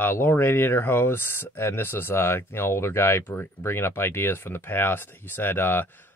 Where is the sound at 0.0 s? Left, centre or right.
Left.